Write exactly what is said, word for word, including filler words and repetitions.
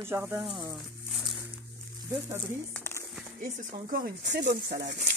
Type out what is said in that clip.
Le jardin de Fabrice, et ce sera encore une très bonne salade.